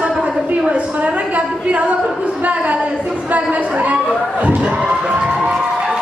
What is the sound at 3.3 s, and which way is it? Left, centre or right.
Speech, right.